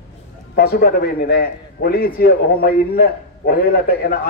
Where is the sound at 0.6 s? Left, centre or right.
Left.